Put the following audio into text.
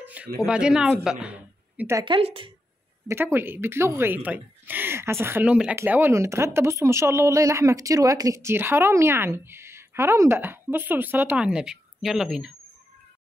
وبعدين اقعد بقى. انت أكلت؟ بتاكل إيه؟ بتلغ إيه؟ طيب هسخن لهم الأكل أول ونتغدى. بصوا ما شاء الله والله لحمه كتير واكل كتير، حرام يعني، حرام بقى. بصوا بالصلاة على النبي، يلا بينا.